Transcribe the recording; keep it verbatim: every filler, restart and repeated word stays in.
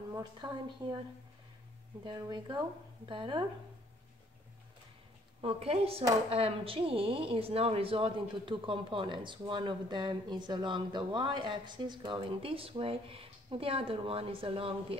More time here. There we go, better. Okay, so M G is now resolved into two components. One of them is along the y-axis going this way, the other one is along the